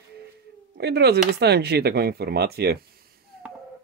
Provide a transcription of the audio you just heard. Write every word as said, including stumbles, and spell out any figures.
Moi drodzy, dostałem dzisiaj taką informację.